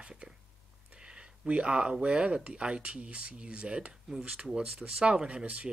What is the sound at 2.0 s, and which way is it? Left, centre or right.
Speech, right.